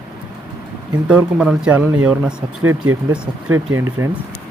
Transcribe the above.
ఇంతవరకు మన ఛానల్ని ఎవరైనా సబ్స్క్రైబ్ చేయకుంటే సబ్స్క్రైబ్ చేయండి ఫ్రెండ్స్.